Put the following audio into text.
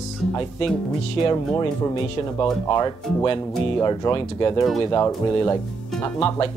I think we share more information about art when we are drawing together without really like, not like.